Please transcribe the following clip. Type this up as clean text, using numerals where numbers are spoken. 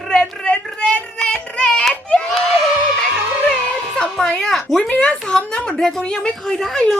เรนเรนเรนเรนเรนเย้ ได้น้องเรนซ้ำไหมอ่ะอุ้ยไม่น่าซ้ำนะเหมือนเรนตัวนี้ยังไม่เคยได้เล